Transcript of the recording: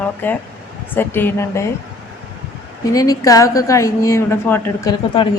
ഒക്കെ സെറ്റ് ചെയ്യുന്നുണ്ട്. പിന്നെ നിക്കാഹൊക്കെ കഴിഞ്ഞ് ഇവിടെ ഫോട്ടോ എടുക്കലൊക്കെ തുടങ്ങി.